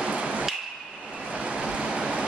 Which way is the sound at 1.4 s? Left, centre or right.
Right.